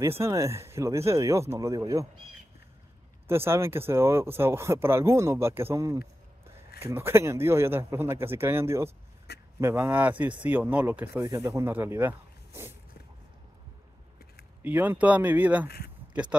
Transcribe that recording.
Dicen, y lo dice Dios, no lo digo yo. Ustedes saben que para algunos, ¿va?, que no creen en Dios y otras personas que sí creen en Dios, me van a decir sí o no, lo que estoy diciendo es una realidad. Y yo en toda mi vida que he estado